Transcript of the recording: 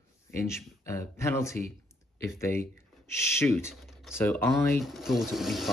inch penalty if they shoot. So I thought it would be